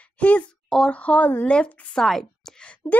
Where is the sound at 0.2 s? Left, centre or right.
Left.